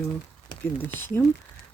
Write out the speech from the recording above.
Під дощем.